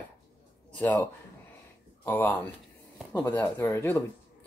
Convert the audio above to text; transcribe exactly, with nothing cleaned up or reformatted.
So, oh, um, without further ado, let me.